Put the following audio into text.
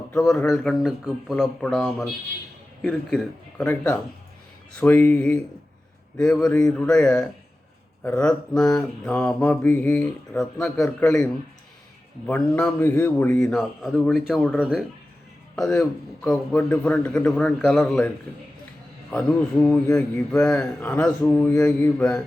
மற்றவர்கள் கண்ணுக்கு புலப்படாமல் இருக்கிறது. கரெக்டாக? ஸ்வை தேவரீருடைய ரத்ன தாமபிகி ரத்ன கற்களின் வண்ணமிகு ஒளியினால், அது வெளிச்சம் விடுறது, அது டிஃப்ரெண்ட் டிஃப்ரெண்ட் கலரில் இருக்குது. அனுசூய இவ அனசூய இவ.